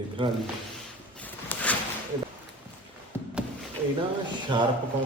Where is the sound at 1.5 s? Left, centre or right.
Centre.